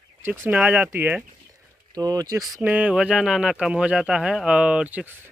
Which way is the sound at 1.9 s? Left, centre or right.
Right.